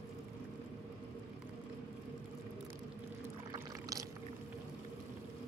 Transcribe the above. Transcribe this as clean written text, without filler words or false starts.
(no speech)